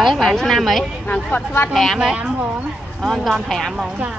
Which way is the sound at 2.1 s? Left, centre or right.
Right.